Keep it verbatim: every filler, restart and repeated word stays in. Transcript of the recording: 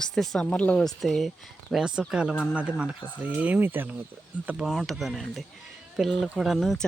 వస్తే సమ్మర్లో వస్తే వేసవికాలం అన్నది మనకు అసలు ఏమీ తెలియదు, అంత బాగుంటుందనండి. పిల్లలు కూడాను.